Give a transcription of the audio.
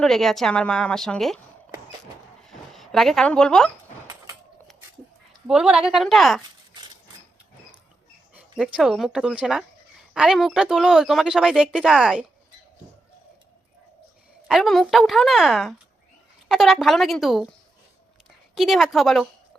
রেগে আছে আমার মা আমার সঙ্গে। রাগের কারণ বলবো? বলবো রাগের কারণটা? দেখছো মুখটা তুলছে না। আরে মুখটা তোলো, তোমাকে সবাই দেখতে চায়। আরে বাবা, মুখটা উঠাও না, এত রাগ ভালো না কিন্তু। কি দিয়ে ভাত খাও বলো?